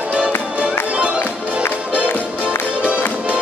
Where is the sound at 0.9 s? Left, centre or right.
Right.